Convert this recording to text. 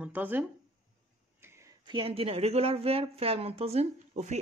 منتظم. في عندنا irregular verb، فعل منتظم، وفي.